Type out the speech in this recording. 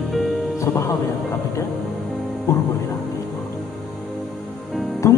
ස්වභාවයක් අපිට උරුම වෙලා තියෙනවා.